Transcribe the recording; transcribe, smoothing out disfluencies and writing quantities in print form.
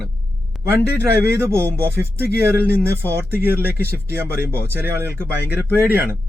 വണ്ടി ഡ്രൈവ് ചെയ്ത് പോകുമ്പോൾ ഫിഫ്ത്ത് ഗിയറിൽ നിന്ന് ഫോർത്ത് ഗിയറിലേക്ക് ഷിഫ്റ്റ് ചെയ്യാൻ പറയുമ്പോൾ ചില ആളുകൾക്ക് ഭയങ്കര പേടിയാണ്.